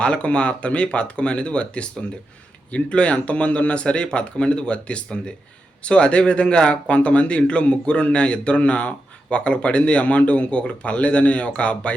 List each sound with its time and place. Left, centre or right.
0.0 s speech: left